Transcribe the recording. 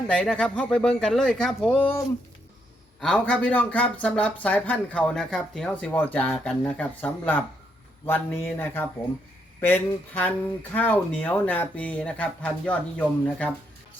ไหนนะครับเข้าไปเบิ่งกันเลยครับผม เอาครับพี่น้องครับสำหรับสายพันธุ์เขานะครับที่เขาสิเว้าจากันนะครับสำหรับวันนี้นะครับผมเป็นพันธุ์ข้าวเหนียวนาปีนะครับ พันธุ์ยอดนิยมนะครับ